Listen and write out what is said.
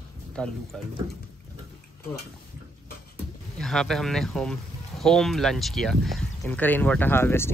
कालू कालू थोड़ा। यहाँ पे हमने होम लंच किया। इनका rain water harvesting.